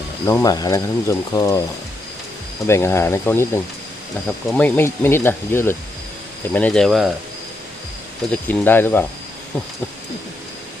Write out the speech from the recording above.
น้องหมานะครับท่านผู้ชมก็ มาแบ่งอาหารให้เขานิดนึงนะครับ ก็ไม่นิดนะเยอะเลย แต่ไม่แน่ใจว่า ก็จะกินได้หรือเปล่า